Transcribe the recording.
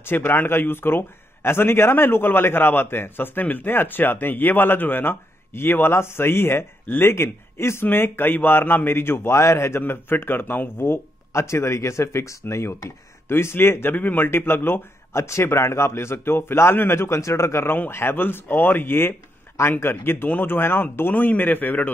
अच्छे ब्रांड का यूज करो। ऐसा नहीं कह रहा मैं लोकल वाले खराब आते हैं, सस्ते मिलते हैं, अच्छे आते हैं। ये वाला जो है ना, ये वाला सही है, लेकिन इसमें कई बार ना मेरी जो वायर है जब मैं फिट करता हूं वो अच्छे तरीके से फिक्स नहीं होती। तो इसलिए जब भी मल्टी प्लग लो अच्छे ब्रांड का आप ले सकते हो। फिलहाल में मैं जो कंसिडर कर रहा हूं हैवल्स और ये एंकर, ये दोनों जो है ना, दोनों ही मेरे फेवरेट।